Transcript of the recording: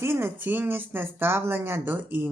Ціннісне ставлення до інших.